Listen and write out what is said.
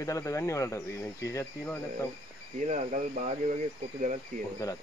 දලද ගන්නේ ඔයාලට මේ විශේෂයක් තියෙනවද නැත්නම්? තියෙන අඟල් භාගය වගේ කොටු දලක් තියෙනවා. කොටු දලක්.